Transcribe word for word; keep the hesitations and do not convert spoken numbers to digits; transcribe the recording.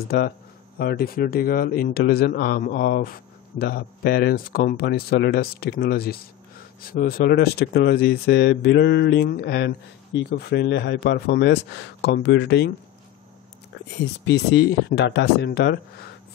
The artificial intelligence arm of the parent company Solidus Technologies. So Solidus Technologies is a building and eco-friendly high-performance computing H P C data center.